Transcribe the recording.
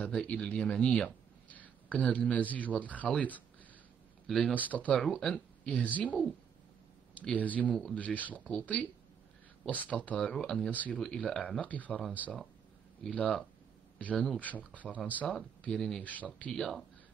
القبائل اليمنية. كان هذا المزيج وهذا الخليط الذين استطاعوا أن يهزموا الجيش القوطي، واستطاعوا أن يصلوا إلى أعماق فرنسا، إلى جنوب شرق فرنسا، البيريني الشرقية.